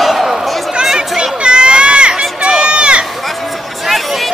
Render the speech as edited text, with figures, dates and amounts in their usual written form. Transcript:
거기서 10초. 10초. 가슴속으로 10초.